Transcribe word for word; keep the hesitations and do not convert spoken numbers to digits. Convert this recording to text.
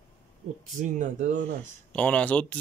O'ttiz mingdan donasi. Donasi o'ttiz.